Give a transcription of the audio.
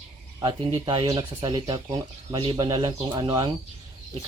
At hindi tayo nagsasalita kung maliban na lang kung ano ang.